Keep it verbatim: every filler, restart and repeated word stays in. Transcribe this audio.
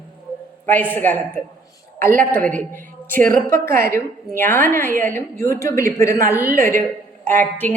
വയസ്സുകാലത്ത്. അല്ലാത്തവർ, ചെറുപ്പക്കാരും ഞാനായാലും യൂട്യൂബിൽ ഇപ്പോൾ ഒരു നല്ലൊരു ആക്ടിങ്.